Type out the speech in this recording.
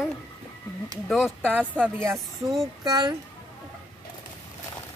2 tazas de azúcar.